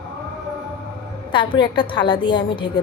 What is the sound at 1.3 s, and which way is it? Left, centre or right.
A woman's voice, centre.